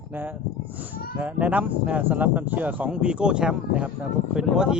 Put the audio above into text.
นะ แนะนำนะสำหรับน้ำเชื่อของวีโก้แชมป์นะครับนะเป็นงัวที่